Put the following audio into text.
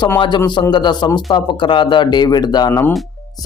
ಸಮಾಜಂ ಸಂಘದ ಸಂಸ್ಥಾಪಕರಾದ ಡೇವಿಡ್ ದಾನಂ.